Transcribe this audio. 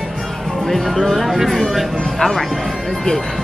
Ready to blow it out? All right, let's get it.